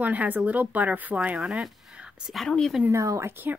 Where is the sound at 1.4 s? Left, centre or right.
Centre.